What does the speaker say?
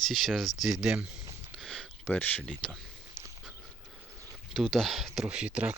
Зараз дійдемо перше літо. Тут трохи трактор.